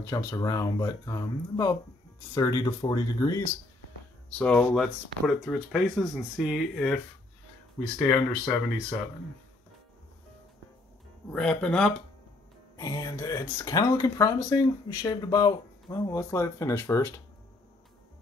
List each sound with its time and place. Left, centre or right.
0.0 s speech: centre
4.3 s speech: centre
8.0 s speech: centre
11.3 s speech: centre
12.7 s speech: centre